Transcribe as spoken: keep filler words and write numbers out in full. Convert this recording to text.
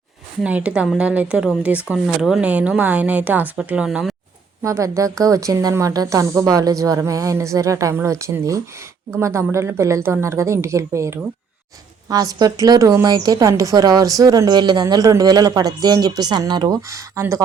Night తమ్ముడాళ్ళు అయితే room తీసుకున్నారు. నేను మా ఆయన అయితే హాస్పిటల్లో ఉన్నాం. మా పెద్ద అక్క వచ్చిందనమాట. తనకు బాగాలేదు, జ్వరమే అయినా సరే ఆ టైంలో వచ్చింది. ఇంకా మా తమ్ముడు పిల్లలతో ఉన్నారు కదా, ఇంటికి వెళ్ళిపోయారు. హాస్పిటల్లో రూమ్ అయితే twenty four hours రెండు వేల ఐదు వందలు, రెండు వేలు అలా పడుద్ది అని చెప్పేసి అన్నారు. అంత.